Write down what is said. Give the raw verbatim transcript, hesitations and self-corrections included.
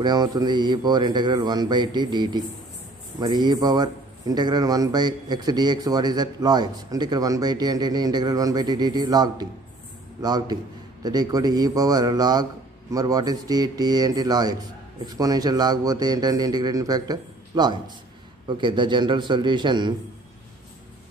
ఇప్పుడు ఏమవుతుంది? E power integral one by t dt. మరి e power integral one by x dx, what is that? Log x. అంటే ఇక్కడ one by tea అంటే ఏంటి? Integral one by t dt log t, log t that equal to e power log. మరి what is tea? Tea ఏంటి? Log X. Exponential log పోతే ఏంటంటే integrating factor log x. Okay, the general solution.